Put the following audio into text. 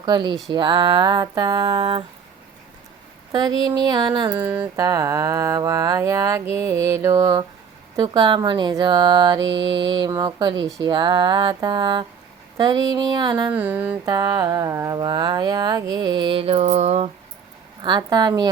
मोकलीशी आता, तरी मी अनंता वाया गेलो. तुका म्हणे जरी मोकलीशी आता, तरी मी अनंता वाया गेलो. आता मी.